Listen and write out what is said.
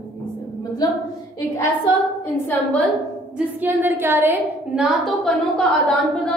मतलब एक ऐसा इंसेंबल जिसके अंदर क्या रहे, ना तो कणों का आदान प्रदान।